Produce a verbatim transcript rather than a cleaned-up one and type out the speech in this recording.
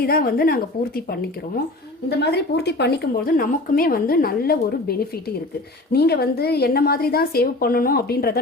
தான் வந்து நாங்கள் பூர்த்தி பண்ணிக்கிறோம். இந்த மாதிரி பூர்த்தி பண்ணிக்கும்போது நமக்குமே வந்து நல்ல ஒரு பெனிஃபிட் இருக்குது. நீங்கள் வந்து என்ன மாதிரி தான் சேவ் பண்ணணும் அப்படின்றத.